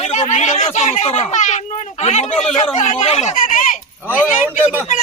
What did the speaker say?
మీరు ఎగేసుకొని వస్తారా? మీ మొగాళ్ళు లేరా? మీ మొగాళ్ళు? అవునులేమ్మా.